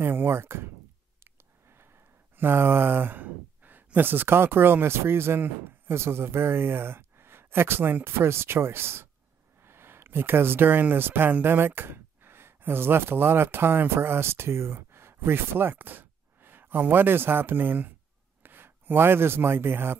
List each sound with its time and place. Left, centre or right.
0.0 s speech: right
1.2 s a sound: right
2.3 s speech: right